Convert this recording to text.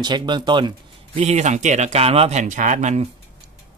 เช็คเบื้องต้น วิธีสังเกตอาการว่าแผ่นชาร์จมัน